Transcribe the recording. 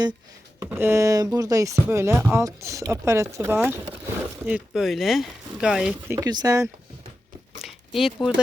Burada ise böyle alt aparatı var. Evet, böyle gayet de güzel. Evet, burada.